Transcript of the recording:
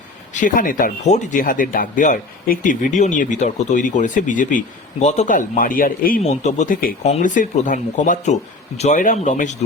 সেখানে তার ভোট জেহাদের ডাক দেওয়ার একটি ভিডিও নিয়ে বিতর্ক তৈরি করেছে বিজেপি। গতকাল মারিয়ার এই মন্তব্য থেকে কংগ্রেসের প্রধান মুখপাত্র জয়রাম রমেশ।